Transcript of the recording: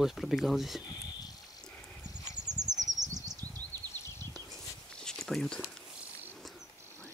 Лось пробегал здесь. Птички поют.